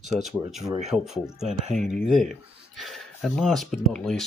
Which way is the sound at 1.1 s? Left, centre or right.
Centre.